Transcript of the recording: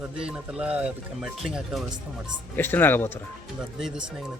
ಸದ್ಯ ಏನತ್ತಲ್ಲ, ಅದಕ್ಕೆ ಮೆಟ್ಲಿಂಗ್ ಹಾಕೋ ವ್ಯವಸ್ಥೆ ಮಾಡಿಸ್ತೀವಿ. ಎಷ್ಟು ದಿನ ಆಗಬೋದು ಸರ್? ಒಂದು 15 ದಿವಸನಾಗ.